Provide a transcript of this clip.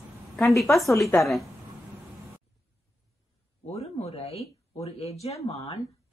கண்டிப்பா சொல்லித்தரேன். ஒரு முறை ஒரு எஜமான்.